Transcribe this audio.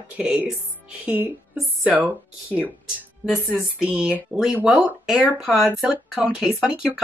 Case. He is so cute. This is the Lewote AirPod silicone case, funny cute